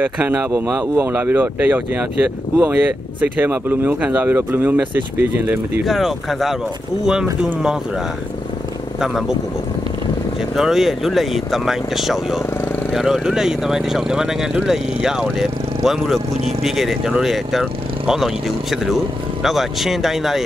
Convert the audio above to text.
အခမ်းအနားပေါ်မှာ ဦးအောင်လာပြီးတော့တက်ရောက်ခြင်းအဖြစ် ဦးအောင်ရဲ့စိတ်ထဲမှာ ဘယ်လိုမျိုးခံစားပြီးတော့ ဘယ်လိုမျိုး message ပေးခြင်းလဲမသိဘူး။ ကတော့ခံစားတော့ ဦးဝမ်းမတူးမောင်းဆိုတာ တာမန်ပုဂ္ဂိုလ်မဟုတ်ဘူး။ ကျွန်တော်တို့ရဲ့လွတ်လပ်ရေးတမိုင်းတစ်လျှောက်ရော ကျွန်တော်တို့လွတ်လပ်ရေးတမိုင်းတစ်လျှောက် မြန်မာနိုင်ငံလွတ်လပ်ရေးရအောင်လဲ ဝိုင်းမှုတော့ကူညီပေးခဲ့တဲ့ ကျွန်တော်တို့ရဲ့ခေါင်းဆောင်ကြီးတူဖြစ်တယ်လို့ နောက်ကချင်းတိုင်းသားရဲ့